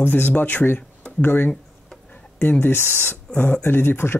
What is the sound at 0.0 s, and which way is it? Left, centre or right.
Speech, left.